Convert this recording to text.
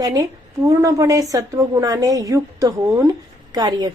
त्याने पूर्णपणे सत्वगुणाने युक्त होऊन कार्य.